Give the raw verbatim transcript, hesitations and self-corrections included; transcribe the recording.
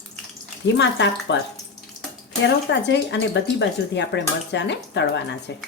ધીમા તાપ પર ફેરવતા જઈ અને બધી બાજુથી આપણે મરચાંને તળવાના છે.